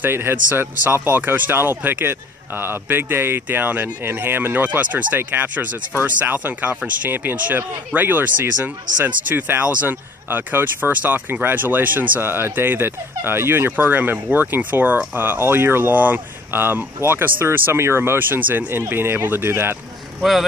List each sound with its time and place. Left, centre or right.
0.0 s speech: right
20.2 s speech: centre